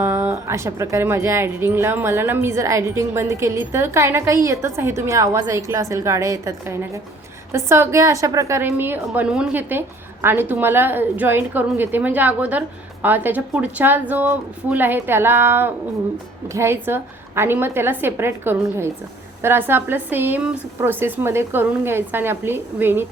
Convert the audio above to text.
अशा प्रकारे माझ्या ॲडिटिंगला मला ना, मी जर ॲडिटिंग बंद केली तर काही ना काही येतच आहे. तुम्ही आवाज ऐकला असेल, गाड्या येतात काही ना काही. तर सगळे अशा प्रकारे मी बनवून घेते आणि तुम्हाला जॉईंट करून घेते. म्हणजे अगोदर त्याच्या पुढच्या जो फूल आहे त्याला घ्यायचं आणि मग त्याला सेपरेट करून घ्यायचं. तर असं आपलं सेम प्रोसेसमध्ये करून घ्यायचं आणि आपली वेणी.